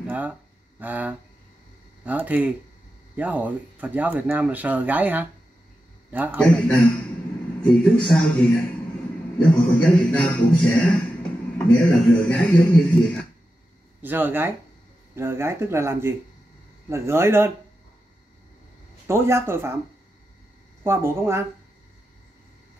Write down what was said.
Đó. Đó thì Giáo hội Phật giáo Việt Nam là sờ gáy hả? Đó, ông Việt Nam thì trước sau gì nè, Giáo hội Phật giáo Việt Nam cũng sẽ nghĩa là rờ gáy giống như thiền. Rờ gáy, rờ gáy tức là làm gì? Là gửi đơn tố giác tội phạm qua Bộ Công an.